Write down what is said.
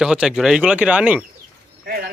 এটা হচ্ছে এক জোড়া। এইগুলো কি রানিং?